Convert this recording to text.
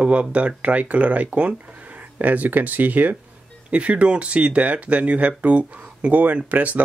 above the tricolor icon, as you can see here. If you don't see that, then you have to go and press the